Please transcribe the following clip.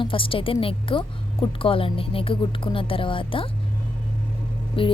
First అయితే neck కుట్టుకోవాలండి. Neck కుట్టుకున్న తర్వాత.